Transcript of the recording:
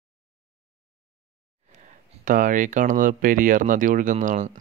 താഴെ കാണുന്നത് പെരിയാർ നദി ഒഴുകുന്നതാണ്.